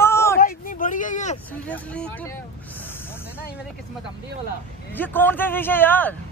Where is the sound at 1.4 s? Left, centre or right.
Centre.